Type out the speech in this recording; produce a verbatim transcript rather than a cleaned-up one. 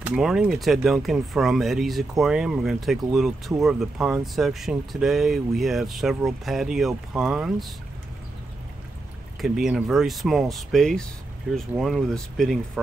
Good morning, it's Ed Duncan from Eddie's Aquarium. We're going to take a little tour of the pond section today. We have several patio ponds. Can be in a very small space. Here's one with a spitting frog.